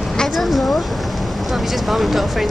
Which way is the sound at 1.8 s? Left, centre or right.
Centre.